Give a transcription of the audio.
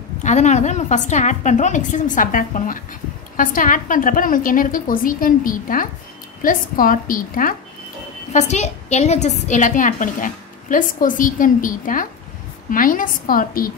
அதனால தான் நம்ம ஃபஸ்ட்டு ஆட் பண்ணுறோம், நெக்ஸ்ட்டு நம்ம சப்ட்ராக்ட் பண்ணுவோம். ஃபஸ்ட்டு ஆட் பண்ணுறப்ப நம்மளுக்கு என்ன இருக்குது? Cosecant theta plus cot theta. First LHS எல்லாத்தையும் ஆட் பண்ணிக்கிறேன். Plus cosecant theta minus cot theta.